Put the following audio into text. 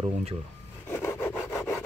Muncul.